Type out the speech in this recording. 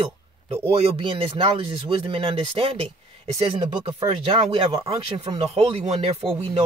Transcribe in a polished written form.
The oil being this knowledge, this wisdom and understanding. It says in the book of 1 John, we have an unction from the Holy One, therefore we know.